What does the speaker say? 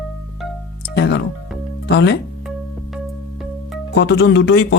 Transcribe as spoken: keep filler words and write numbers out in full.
এগারো। তাহলে কতজন দুটোই?